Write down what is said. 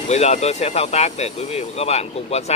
Bây giờ tôi sẽ thao tác để quý vị và các bạn cùng quan sát.